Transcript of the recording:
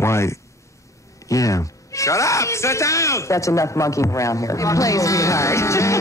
Why, yeah. Shut up! Sit down! That's enough monkeying around here. Play, sweetheart.